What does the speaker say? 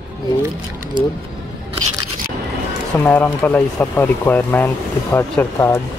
Good, good. So meron pala isa pa requirement, departure card.